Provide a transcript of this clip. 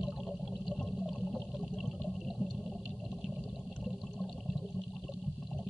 (no speech)